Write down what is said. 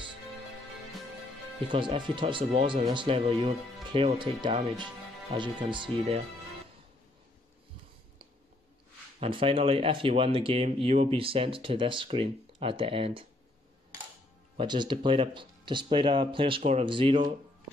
Because if you touch the walls in this level, your player will take damage, as you can see there. And finally, if you win the game, you will be sent to this screen at the end, which has displayed a player score of 0.